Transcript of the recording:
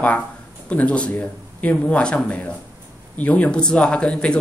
巴不能做实验，因为猛犸象没了，你永远不知道它跟非洲。